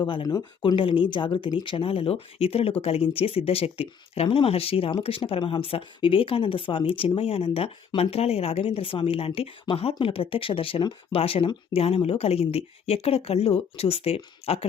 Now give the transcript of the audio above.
అనుభవాలను, కుండలిని జాగృతిని క్షణాలలో ఇతరులకు కలిగించే సిద్ధశక్తి. రమణ మహర్షి, రామకృష్ణ పరమహంస, వివేకానంద స్వామి, చిన్మయానంద, మంత్రాలయ రాఘవేంద్ర స్వామి లాంటి మహాత్ముల ప్రత్యక్ష దర్శనం, భాషణం ధ్యానములో కలిగింది. ఎక్కడ కళ్ళు చూస్తే అక్కడ.